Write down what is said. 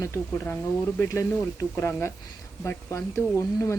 தூக்கிடுறாங்க, ஒரு பெட்லேருந்து ஒரு தூக்குறாங்க. பட் வந்து ஒன்று.